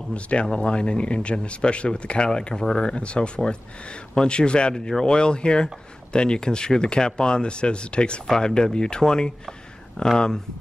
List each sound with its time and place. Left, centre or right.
0.1 s speech: left
2.9 s speech: left